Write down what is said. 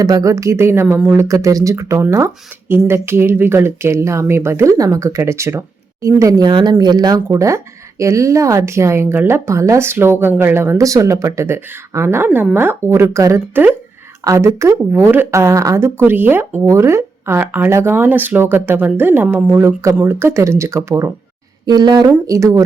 பகவத்கீதை நம்ம முழுக்க தெரிஞ்சுக்கிட்டோம்னா இந்த கேள்விகளுக்கு எல்லாமே பதில் நமக்கு கிடைச்சிடும். இந்த ஞானம் எல்லாம் கூட எல்லா அத்தியாயங்கள்ல பல ஸ்லோகங்கள்ல வந்து சொல்லப்பட்டது. ஆனா நம்ம ஒரு கருத்து அதுக்குரிய ஒரு அழகான ஸ்லோகத்தை வந்து நம்ம முழுக்க முழுக்க தெரிஞ்சுக்க போறோம். எல்லாரும் இது ஒரு